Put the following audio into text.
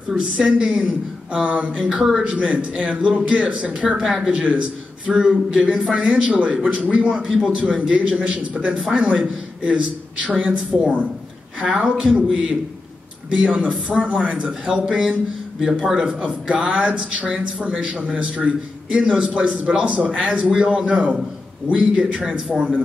Through sending encouragement and little gifts and care packages, through giving financially, which we want people to engage in missions. But then finally is transform. How can we be on the front lines of helping, be a part of God's transformational ministry in those places, but also, as we all know, we get transformed in the